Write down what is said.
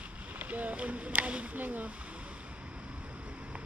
Und um einiges länger.